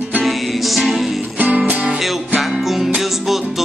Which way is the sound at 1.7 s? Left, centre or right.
Right.